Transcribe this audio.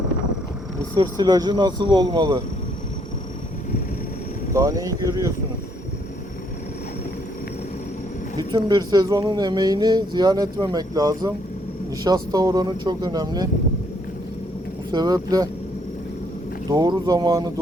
Mısır silajı nasıl olmalı? Taneyi görüyorsunuz. Bütün bir sezonun emeğini ziyan etmemek lazım. Nişasta oranı çok önemli. Bu sebeple doğru zamanı